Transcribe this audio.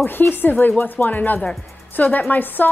Cohesively with one another so that my